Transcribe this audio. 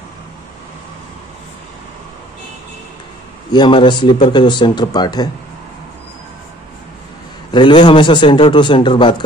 ये हमारा स्लीपर का जो सेंटर पार्ट है। रेलवे हमेशा centre to centre बात।